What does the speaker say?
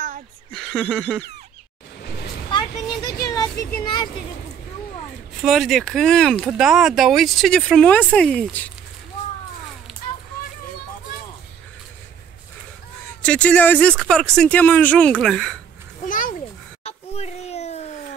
Parcă ne ducem la zi de naștere cu flori. Flori de câmp, da, dar uite ce de frumos aici. Wow! Cecile au zis că parcă suntem în junglă. Cum am?